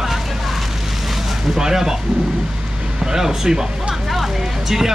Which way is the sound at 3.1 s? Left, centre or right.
Centre.